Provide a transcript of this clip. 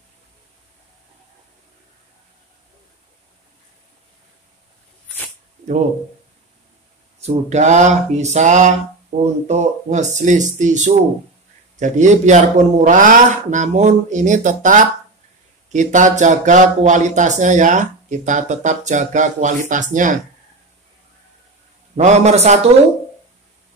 Tuh, sudah bisa untuk ngeslis tisu. Jadi biarpun murah, namun ini tetap kita jaga kualitasnya ya. Kita tetap jaga kualitasnya. Nomor 1.